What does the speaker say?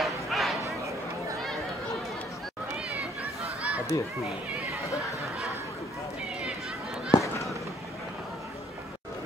A di je tu?